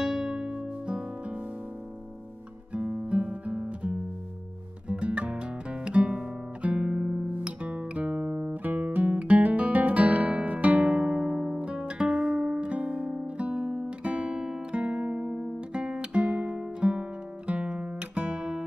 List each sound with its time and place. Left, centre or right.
0.0 s music: centre
2.7 s guitar: right
7.3 s music: right
13.8 s guitar: right
16.8 s music: centre
17.5 s guitar: right